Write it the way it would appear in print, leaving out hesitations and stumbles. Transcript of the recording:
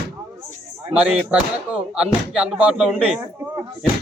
మరి ప్రజలకు అందరికీ అందుబాటులో ఉండి.